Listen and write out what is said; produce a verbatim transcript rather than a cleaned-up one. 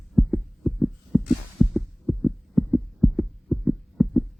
(no speech)